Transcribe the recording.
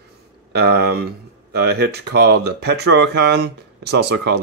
A hitch called the Petrocan. It's also called